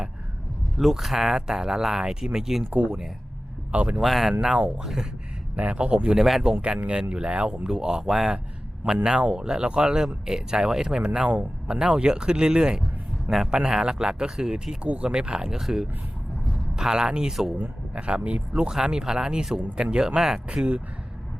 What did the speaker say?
ลูกค้าแต่ละรายที่มายื่นกู้เนี่ย เอาเป็นว่าเน่า นะเพราะผมอยู่ในแวดวงการเงินอยู่แล้ว ผมดูออกว่ามันเน่าแล้วเราก็เริ่มเอะใจว่าเอ๊ะทำไมมันเน่ามันเน่าเยอะขึ้นเรื่อยๆนะปัญหาหลักๆก็คือที่กู้กันไม่ผ่านก็คือ ภาระหนี้สูงนะครับมีลูกค้ามีภาระหนี้สูงกันเยอะมากคือ